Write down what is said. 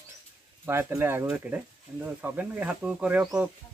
pai tele agu kede. Endo soben ge hatu kore ko.